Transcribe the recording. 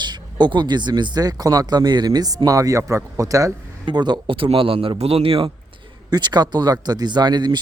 Okul gezimizde konaklama yerimiz Mavi Yaprak Otel. Burada oturma alanları bulunuyor. 3 katlı olarak da dizayn edilmiş.